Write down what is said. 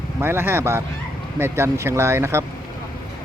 ไม้ละ 5 บาท แม่จันเชียงรายนะครับ